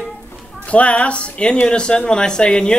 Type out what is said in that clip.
Class, in unison, when I say in